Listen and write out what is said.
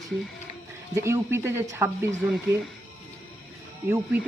যে ইউপিতে যে 26 জনকে ইউপিতে।